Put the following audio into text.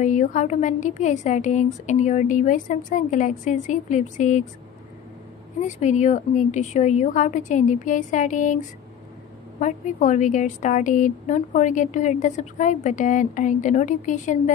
You how to manage DPI settings in your device Samsung Galaxy Z Flip6. In this video, I'm going to show you how to change DPI settings. But before we get started, don't forget to hit the subscribe button and ring the notification bell.